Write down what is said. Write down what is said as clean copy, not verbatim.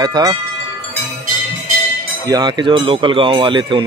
था यहाँ के जो लोकल गांव वाले थे।